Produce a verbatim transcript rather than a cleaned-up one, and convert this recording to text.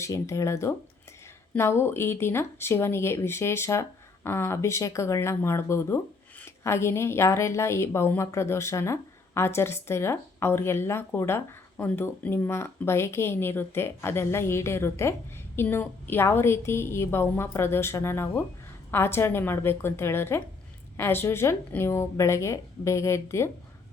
ಅಂತ ಹೇಳೋದು. ನಾವು ಈ ದಿನ ಶಿವನಿಗೆ ವಿಶೇಷ ಅಭಿಷೇಕಗಳನ್ನ ಮಾಡ್ಬೋದು. ಹಾಗೆಯೇ ಯಾರೆಲ್ಲ ಈ ಭೌಮ ಪ್ರದೋಷನ ಆಚರಿಸ್ತೀರ ಅವ್ರಿಗೆಲ್ಲ ಕೂಡ ಒಂದು ನಿಮ್ಮ ಬಯಕೆ ಏನಿರುತ್ತೆ ಅದೆಲ್ಲ ಈಡೇರುತ್ತೆ. ಇನ್ನು ಯಾವ ರೀತಿ ಈ ಭೌಮ ಪ್ರದೋಷನ ನಾವು ಆಚರಣೆ ಮಾಡಬೇಕು ಅಂತ ಹೇಳಿದ್ರೆ, ಆ್ಯಸ್ ಯೂಶ್ವಲ್ ನೀವು ಬೆಳಗ್ಗೆ ಬೇಗ ಎದ್ದು.